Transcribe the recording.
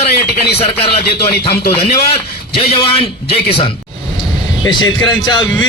या ठिकाणी सरकारला देतो आणि थांबतो. धन्यवाद. जय जवान, जय किसान. हे शेतकऱ्यांच्या विविध.